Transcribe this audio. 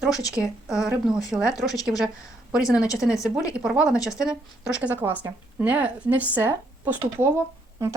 Трошечки рибного філе, трошечки вже порізане на частини цибулі і порвала на частини трошки закваски. Не все, поступово.